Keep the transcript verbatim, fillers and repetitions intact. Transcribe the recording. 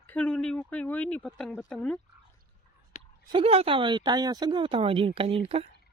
ખેડૂતને એવું કંઈ હોય નહીં પતંગ પતંગનું, સગાવતા હોય, ટાયા સગાવતા હોય ઝીણકા ઝીણકા.